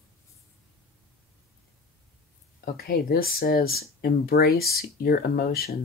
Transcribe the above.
Okay, this says, embrace your emotions.